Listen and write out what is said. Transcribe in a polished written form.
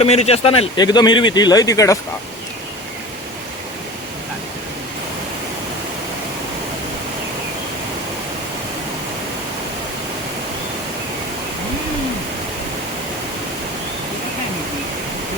मिरची असताना एकदम हिरवी, ती लय तिखट असता.